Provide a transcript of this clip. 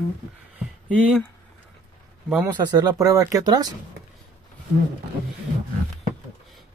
Y vamos a hacer la prueba aquí atrás.